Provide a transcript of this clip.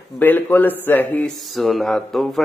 बिल्कुल सही सुना। तो।